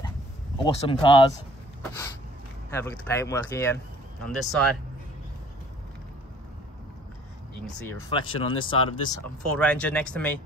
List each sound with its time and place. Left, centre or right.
0.7 s speech: centre
2.7 s speech: centre
8.1 s speech: centre
9.6 s speech: centre